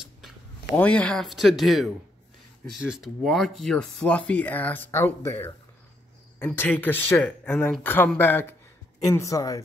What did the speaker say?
All you have to do is just walk your fluffy ass out there and take a shit and then come back inside.